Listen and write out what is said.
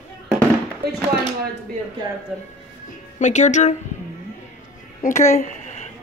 Which one you want to be your character? My character? Okay.